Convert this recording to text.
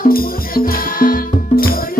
फुटका.